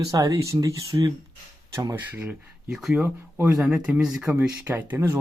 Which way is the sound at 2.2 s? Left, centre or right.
Centre.